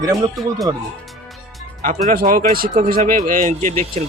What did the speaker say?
গ্রাম লোক তো বলতে পারবে। আপনারা সহকারী শিক্ষক হিসাবে যে দেখছেন।